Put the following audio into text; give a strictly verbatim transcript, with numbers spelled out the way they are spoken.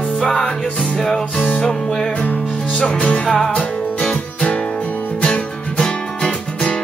Find yourself somewhere, somehow.